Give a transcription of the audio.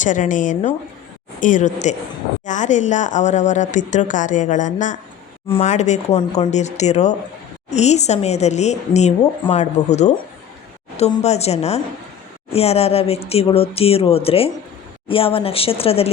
ಆಚರಣೆಯನ್ನು ಇರುತ್ತೆ. ಯಾರೆಲ್ಲ ಅವರವರ ಪಿತೃ ಕಾರ್ಯಗಳನ್ನು ಮಾಡಬೇಕು ಅಂದ್ಕೊಂಡಿರ್ತೀರೋ ಈ ಸಮಯದಲ್ಲಿ ನೀವು ಮಾಡಬಹುದು. ತುಂಬ ಜನ ಯಾರ ವ್ಯಕ್ತಿಗಳು ತೀರೋದ್ರೆ ಯಾವ ನಕ್ಷತ್ರದಲ್ಲಿ.